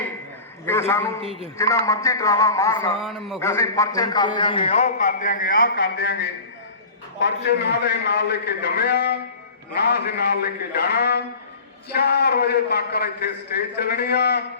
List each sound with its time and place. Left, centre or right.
0.6 s a man's voice: centre
1.2 s a man's voice: centre
1.5 s a man's voice: centre
3.0 s a man's voice: centre
3.4 s a man's voice: centre; by 14.4 s left